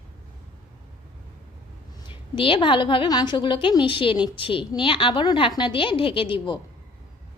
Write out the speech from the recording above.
দিয়ে ভালোভাবে মাংসগুলোকে মিশিয়ে নিচ্ছি। নিয়ে আবারও ঢাকনা দিয়ে ঢেকে দিব।